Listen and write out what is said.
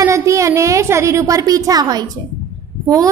નથી અને શરીર ઉપર પીછા હોય છે.